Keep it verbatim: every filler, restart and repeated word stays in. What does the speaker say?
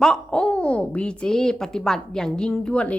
ปะโอ้บีเจปฏิบัติอย่างยิ่งยวดเลย